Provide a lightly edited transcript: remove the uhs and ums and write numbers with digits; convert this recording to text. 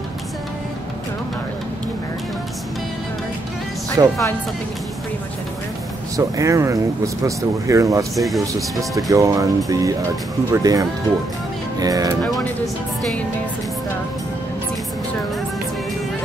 No, not really picky American. Whatever. I can find something to eat pretty much anywhere. So Aaron was supposed to, here in Las Vegas, was supposed to go on the Hoover Dam tour. And I wanted to stay and do some stuff and see some shows and see the Hoover